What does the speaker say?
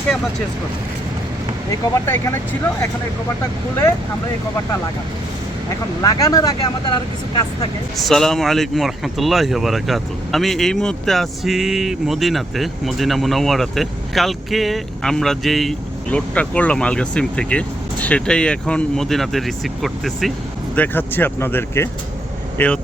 আমরা চেঞ্জ করব। এই কভারটা এখানে ছিল, এখন এই কভারটা খুলে আমরা এই কভারটা লাগাবো। এখন লাগানোর আগে আমাদের আরো কিছু কাজ থাকে। সালামু আলাইকুম রহমতুল্লাহ বারাকাত। আমি এই মুহূর্তে আছি মদিনাতে, মদিনা মুনাওয়ারাতে। কালকে আমরা যেই লোডটা করলাম আলগাসিম থেকে, সেটাই এখন মদিনাতে রিসিভ করতেছি। দেখাচ্ছি আপনাদেরকে। এ।